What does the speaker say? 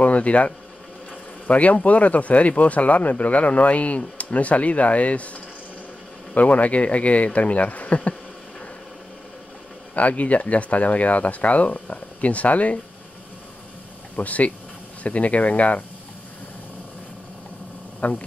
Por dónde tirar. Por aquí aún puedo retroceder y puedo salvarme, pero claro, no hay salida, es... Pero bueno, hay que terminar. Aquí ya está, ya me he quedado atascado. ¿Quién sale? Pues sí, se tiene que vengar. Aunque